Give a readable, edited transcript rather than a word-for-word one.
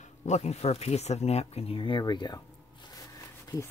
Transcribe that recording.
Looking for a piece of napkin here. Here we go. Piece.